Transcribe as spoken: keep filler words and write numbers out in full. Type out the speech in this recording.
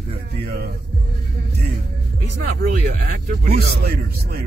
The, the uh, damn. He's not really an actor, but he, uh, Who's Slater? Slater.